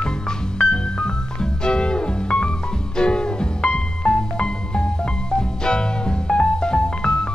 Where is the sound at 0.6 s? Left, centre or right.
Left.